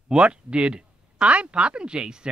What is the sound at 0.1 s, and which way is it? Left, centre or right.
Speech, right.